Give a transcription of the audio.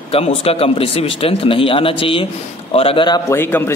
कम उसका compressive strength नहीं आना चाहिए। और अगर आप वही